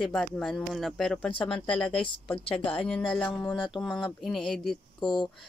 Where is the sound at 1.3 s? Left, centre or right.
Centre.